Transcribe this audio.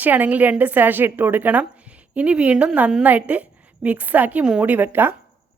ആണെങ്കിൽ 2 സാഷ ഇട്ട് കൊടുക്കണം. ഇനി വീണ്ടും നന്നായിട്ട് മിക്സാക്കി മൂടി വെക്കാം.